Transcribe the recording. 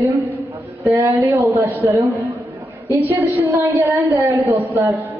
Değerli yoldaşlarım, ilçe dışından gelen değerli dostlar.